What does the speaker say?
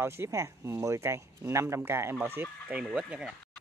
Bao ship ha, 10 cây 500k em bao ship, cây 10 ít nha cả nhà.